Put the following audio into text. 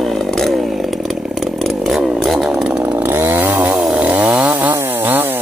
(no speech)